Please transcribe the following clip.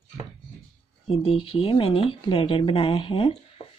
ये देखिए मैंने लैडर बनाया है।